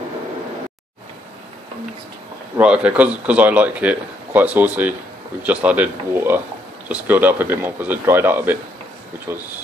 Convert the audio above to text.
Right, okay, because I like it quite saucy, we've just added water, just filled it up a bit more because it dried out a bit, which was